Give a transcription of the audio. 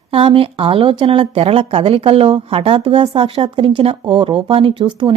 ఆమె ఆలోచనల తెరల కదలికల్లో హఠాత్తుగా సాక్షాత్కరించిన ఓ రూపాన్ని చూస్తూనే.